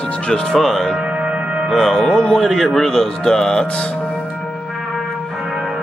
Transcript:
It's just fine. Now, one way to get rid of those dots.